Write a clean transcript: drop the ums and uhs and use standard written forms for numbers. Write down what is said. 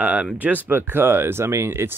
Just because, I mean, it's